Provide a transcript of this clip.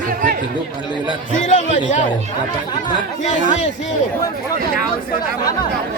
สุดที่ลูกอันลือลั่น สี่ลงเลยเดียว กลับมาอีกครั้ง สี่สี่สี่